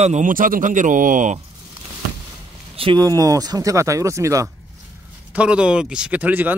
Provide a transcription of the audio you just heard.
너무 잦은 관계로 지금 뭐 상태가 다 이렇습니다. 털어도 쉽게 털리지가.